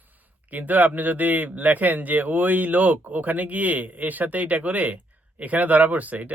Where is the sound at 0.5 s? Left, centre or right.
Right.